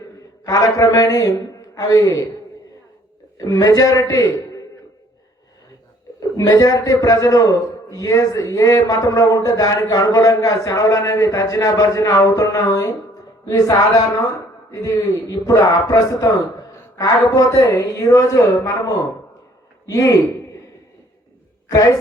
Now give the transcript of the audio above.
కాలక్రమేణా అవి మెజారిటీ ప్రజలు ఏ ఏ మతంలో ఉంటే దానికి అనుకూలంగా సెలవులు అనేవి తర్జన భర్జన అవుతున్నాయి. ఇవి సాధారణం, ఇది ఇప్పుడు అప్రస్తుతం. కాకపోతే ఈరోజు మనము ఈ క్రైస్తవ.